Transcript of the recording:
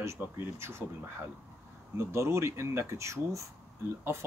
بيعجبك واللي بتشوفه بالمحل. من الضروري انك تشوف القفص.